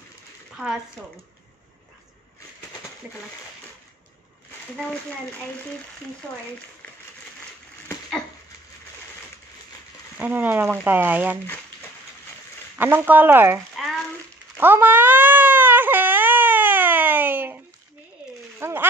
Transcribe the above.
Parcel. Look like. That was an I did scissors. Ano na naman kaya yan? Anong color? Oh my! What is this? Ang